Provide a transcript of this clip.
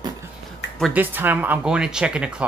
For this time, I'm going to check in the closet.